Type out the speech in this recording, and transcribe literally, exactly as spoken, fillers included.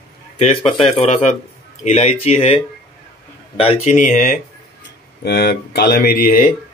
तेज़ पत्ता है, थोड़ा सा इलायची है, दालचीनी है, काला मिरी है।